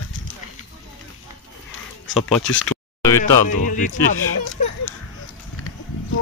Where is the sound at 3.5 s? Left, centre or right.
Centre.